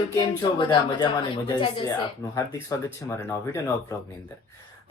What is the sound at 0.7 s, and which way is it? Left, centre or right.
Speech, centre.